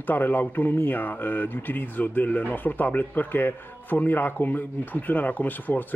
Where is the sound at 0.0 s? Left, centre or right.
Left.